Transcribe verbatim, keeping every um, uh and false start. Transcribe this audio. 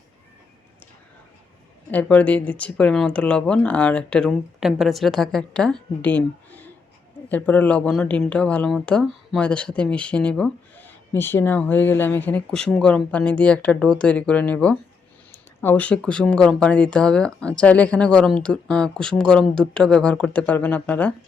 এরপরে দিয়ে দিচ্ছি পরিমাণ মতো লবণ আর একটা রুম টেম্পারেচারে থাকা একটা ডিম। এরপরে লবণ ও ডিমটাও ভালো মতো ময়দার সাথে মিশিয়ে নেব। মিশিয়ে নেওয়া হয়ে গেলে আমি এখানে কুসুম গরম পানি দিয়ে একটা ডো তৈরি করে নেব। অবশ্যই কুসুম গরম পানি দিতে হবে, চাইলে এখানে গরম কুসুম গরম দুধটাও ব্যবহার করতে পারবেন আপনারা।